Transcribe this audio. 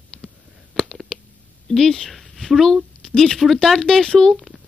Disfrutar de su.